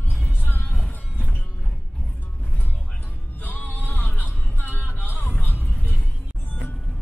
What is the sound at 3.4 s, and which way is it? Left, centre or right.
Vehicle, left.